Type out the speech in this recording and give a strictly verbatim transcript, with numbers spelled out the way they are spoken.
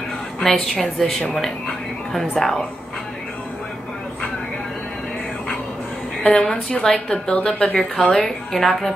Nice transition when it comes out. And then once you like the buildup of your color, you're not gonna